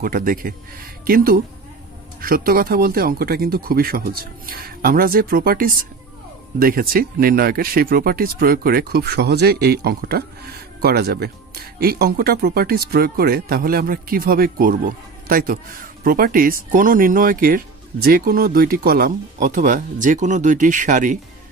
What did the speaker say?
অঙ্কটা দেখে, কিন্তু সত্য কথা বলতে অঙ্কটা কিন্তু খুবই সহজ। আমরা যে প্রপার্টিজ দেখেছি নির্ণায়কের, সেই প্রপার্টিজ প্রয়োগ করে খুব সহজেই এই অঙ্কটা করা যাবে। এই অঙ্কটা প্রপার্টিজ প্রয়োগ করে তাহলে আমরা কিভাবে করব, তাই তো? প্রপার্টিজ কোনো নির্ণায়কের যে কোনো দুইটি কলাম অথবা যে কোনো দুইটি সারি।